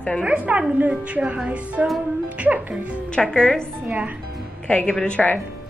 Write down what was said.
First, I'm going to try some Checkers. Checkers? Yeah. Okay, give it a try.